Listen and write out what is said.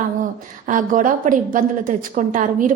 గొడవపడి ఇబ్బందులు తెచ్చుకుంటారు. మీరు.